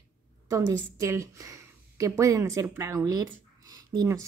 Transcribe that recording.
Donde esté el que pueden hacer brawlers, dinos.